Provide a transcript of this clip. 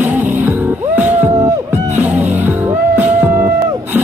(no speech)